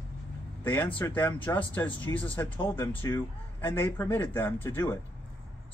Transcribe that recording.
They answered them just as Jesus had told them to, and they permitted them to do it.